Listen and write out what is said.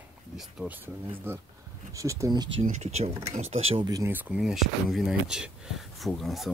Distorsionez, dar și ăștia mici nu știu ce au, nu sunt așa obișnuiți cu mine și când vin aici fug, însă.